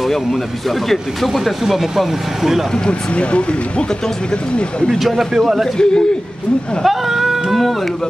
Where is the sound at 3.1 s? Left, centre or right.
Left.